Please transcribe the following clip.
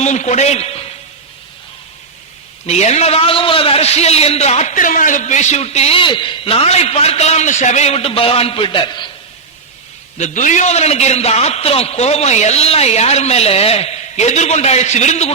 கொடேன், நீ என்னதாகும் உனது அரசியல் என்று ஆத்திரமாக பேசிவிட்டு நாளை பார்க்கலாம்னு சபையை விட்டு பகவான் போயிட்டார். இந்த துரியோதனனுக்கு இருந்த ஆத்திரம் கோபம் எல்லாம் யார் மேல? எதிர்கொண்டு அழைச்சு விருந்து.